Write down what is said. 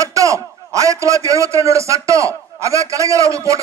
சட்டம் 1972 சட்டம், அதான் கலைஞர் அவர்கள் போட்ட.